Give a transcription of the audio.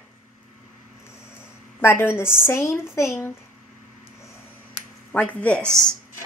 By doing the same thing like this.